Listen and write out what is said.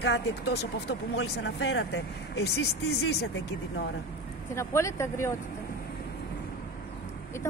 Κάτι εκτός από αυτό που μόλις αναφέρατε; Εσείς τι ζήσατε εκείνη την ώρα; Την απόλυτη αγριότητα. Ήταν